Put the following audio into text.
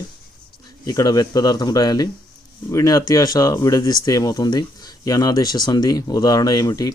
ఇక్కడ వ్యత్పదార్థం రాయాలి. వీడిని అత్యాశ విడదీస్తే ఏమవుతుంది? యనాదేశ సంధి ఉదాహరణ ఏమిటి?